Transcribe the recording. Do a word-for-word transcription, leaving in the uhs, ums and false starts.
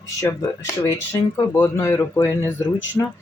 Щоб швидшенько, бо одною рукою незручно.